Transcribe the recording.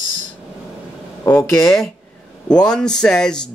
Okay? One says